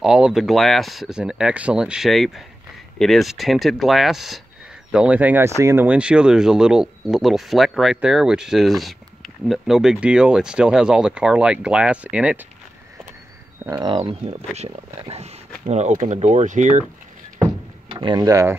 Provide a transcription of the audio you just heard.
All of the glass is in excellent shape. It is tinted glass. The only thing I see in the windshield, there's a little fleck right there, which is no big deal. It still has all the Carlite glass in it. I'm gonna push in on that. I'm gonna open the doors here, and